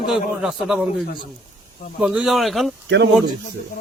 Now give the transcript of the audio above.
রাস্তাটা বন্ধ হয়ে গেছে। বন্ধ হয়ে যাওয়ার এখন কেন বন্ধ করছে?